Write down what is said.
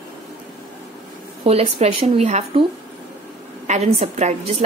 Whole expression we have to add and subtract, just